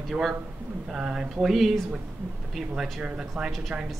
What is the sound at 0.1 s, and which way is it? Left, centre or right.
Speech, centre.